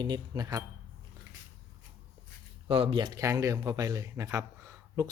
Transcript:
นิดๆนะครับ ก็เบียดแข้งเดิมเข้าไปเลยนะครับ ลูก